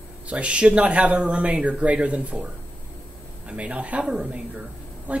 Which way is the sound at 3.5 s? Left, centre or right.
Right.